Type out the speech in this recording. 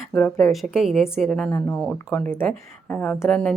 ಗೃಹ ಪ್ರವೇಶಕ್ಕೆ ಇದೇ ಸೀರೆನ ನಾನು ಉಟ್ಕೊಂಡಿದ್ದೆ. ಒಂಥರ.